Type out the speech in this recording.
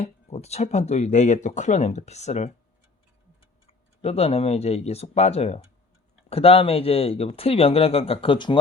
그것도 철판 또 4개 또 클러냅니다. 피스를 뜯어내면 이제 이게 쑥 빠져요. 그 다음에 이제 이게 트립 연결할 거니까 그 중간.